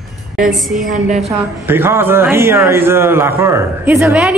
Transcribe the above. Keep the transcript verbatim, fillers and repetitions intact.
See and uh, Because here is Lahore. It's a very.